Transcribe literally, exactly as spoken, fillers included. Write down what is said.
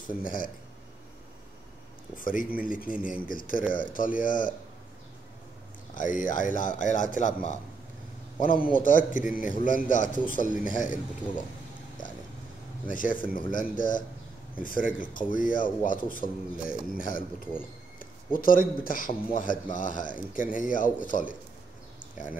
النهائي، وفريق من الاتنين يا إنجلترا يا إيطاليا هي- هيلعب هيلعب تلعب معاهم. وأنا متأكد ان هولندا هتوصل لنهائي البطولة. يعني أنا شايف ان هولندا من الفرق القوية وهتوصل لنهائي البطولة، والطريق بتاعها ممهد معاها ان كان هي أو إيطاليا. يعني.